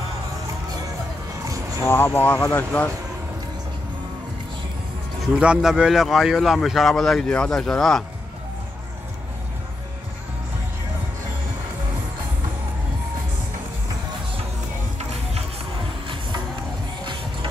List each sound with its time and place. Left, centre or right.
1.9 s speech: left
5.4 s speech: centre